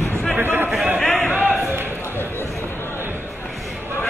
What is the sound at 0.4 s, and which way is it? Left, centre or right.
Chatter, right.